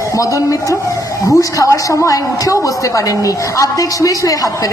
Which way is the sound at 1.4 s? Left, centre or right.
Left.